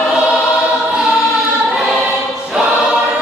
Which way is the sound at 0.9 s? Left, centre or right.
Centre.